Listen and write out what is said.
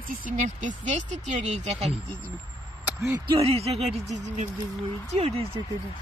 Είναι αυτές, ζέστη, τι ωραίες ζαχαρίτσες είναι. Τι ωραίες ζαχαρίτσες είναι αυτές, μωρέ, τι ωραίες ζαχαρίτσες.